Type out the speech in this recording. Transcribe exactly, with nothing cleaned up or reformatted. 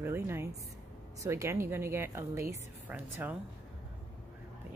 Really nice. So again, you're gonna get a lace frontal. But